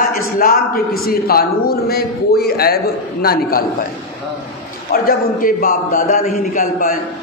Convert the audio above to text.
इस्लाम के किसी कानून में कोई ऐब ना निकाल पाए, और जब उनके बाप दादा नहीं निकाल पाए।